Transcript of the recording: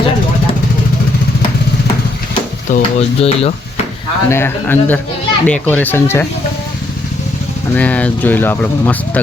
તો જોઈ લો, અને અંદર ડેકોરેશન છે અને જોઈ લો આપણે મસ્ત.